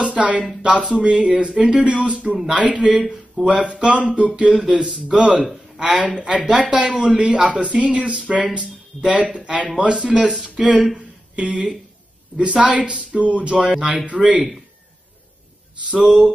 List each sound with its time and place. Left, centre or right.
0.2 s speech: right
9.8 s speech: right
11.0 s a sound: right
12.6 s speech: right
15.8 s speech: right